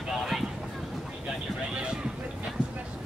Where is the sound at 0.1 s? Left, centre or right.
Centre.